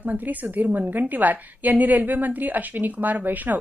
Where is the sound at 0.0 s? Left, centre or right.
Right.